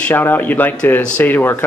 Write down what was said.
Shout out you'd like to say to our